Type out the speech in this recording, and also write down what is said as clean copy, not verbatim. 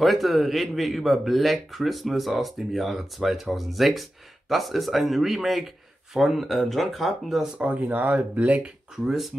Heute reden wir über Black Christmas aus dem Jahre 2006. Das ist ein Remake von John Carpenters Original Black Christmas.